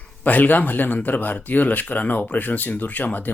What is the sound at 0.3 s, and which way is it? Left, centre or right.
Speech, left.